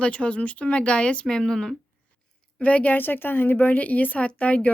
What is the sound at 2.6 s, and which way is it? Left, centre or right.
Speech, left.